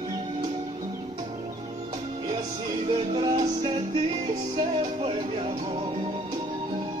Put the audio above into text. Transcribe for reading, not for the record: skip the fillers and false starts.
Y así detrás de ti se fue mi amor.